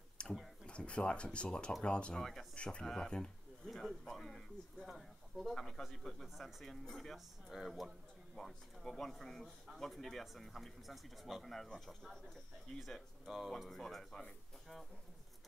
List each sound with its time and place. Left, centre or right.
0.2 s a sound: left
0.7 s speech: left
2.1 s speech: centre
2.5 s speech: left
4.0 s speech: centre
4.8 s speech: centre
5.5 s speech: centre
13.2 s speech: centre